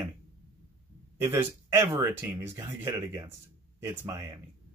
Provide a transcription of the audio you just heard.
If there's ever a team he's going to get it against, it's Miami.